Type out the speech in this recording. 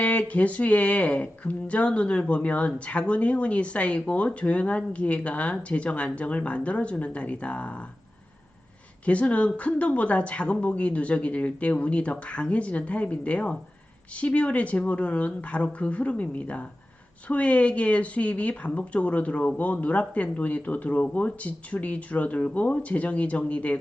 계수의 금전운을 보면 작은 행운이 쌓이고 조용한 기회가 재정 안정을 만들어주는 달이다. 계수는 큰 돈보다 작은 복이 누적이 될 때 운이 더 강해지는 타입인데요. 12월의 재물운은 바로 그 흐름입니다. 소액의 수입이 반복적으로 들어오고 누락된 돈이 또 들어오고 지출이 줄어들고 재정이 정리되고.